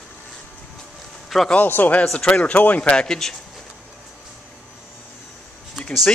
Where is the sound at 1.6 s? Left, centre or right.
Left.